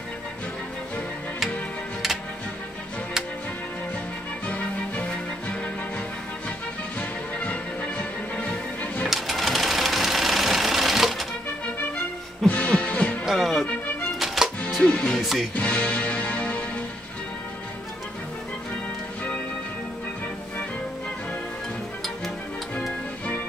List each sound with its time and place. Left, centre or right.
4.5 s music: centre
9.0 s sewing machine: centre
12.4 s music: centre
13.2 s music: centre
14.8 s music: centre
15.1 s music: centre
15.5 s music: centre